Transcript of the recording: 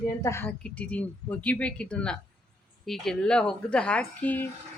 ಅಂತ ಹಾಕಿಟ್ಟಿದ್ದೀನಿ. ಒಗಿಬೇಕಿದನ್ನು ಈಗೆಲ್ಲ ಒಗ್ದು ಹಾಕಿ.